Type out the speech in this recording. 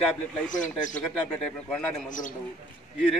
ట్యాబ్లెట్లు అయిపోయి ఉంటాయి, షుగర్ ట్యాబ్లెట్ అయిపోయి కొనడానికి మందులు ఉండవు. ఈ